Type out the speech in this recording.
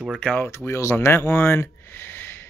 Work out the wheels on that one.